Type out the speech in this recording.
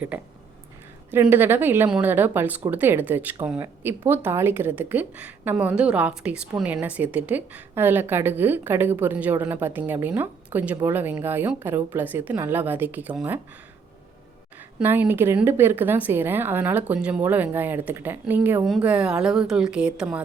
2 தடவை இல்லை 3 தடவை பல்ஸ் கொடுத்து எடுத்து வச்சுக்கோங்க. இப்போது தாளிக்கிறதுக்கு நம்ம வந்து ஒரு 1/2 டீஸ்பூன் எண்ணெய் சேர்த்துட்டு அதில் கடுகு பொரிஞ்ச உடனே பார்த்திங்க அப்படின்னா கொஞ்சம் போல் வெங்காயம், கருவேப்பிலை சேர்த்து நல்லா வதக்கிக்கோங்க. நான் இன்றைக்கி 2 பேருக்கு தான் செய்கிறேன், அதனால் கொஞ்சம் போல் வெங்காயம் எடுத்துக்கிட்டேன். நீங்கள் உங்கள் அளவுகளுக்கு ஏற்ற மாதிரி.